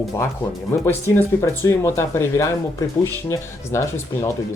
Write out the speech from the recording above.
У вакуумі. Ми постійно співпрацюємо та перевіряємо припущення з нашою спільнотою.